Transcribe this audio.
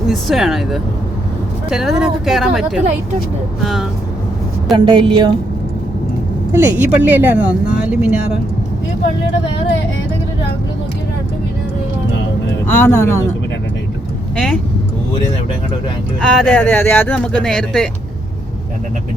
നിസ്വയാണോ ഇത്? ചിലതിനൊക്കെ കയറാൻ പറ്റും. ലൈറ്റ് ഉണ്ട്. ആ, കണ്ടേല്ലയോ? അല്ലേ, ഈ പള്ളിയല്ലായിരുന്നോ നാല് മിനാറ? ഈ പള്ളിയുടെ വേറെ ഏതെങ്കിലും ഒരു ആംഗിൾ നോക്കി രണ്ട് മിനാറ്. ആന്നാന്നാന്ന്. രണ്ടെണ്ണം കിട്ടും. ഏ? ദൂരെ എവിടെ ഒരു ആംഗിൾ. അതെ, അത് നമുക്ക് നേരത്തെ രണ്ടെണ്ണം. പിന്നെ.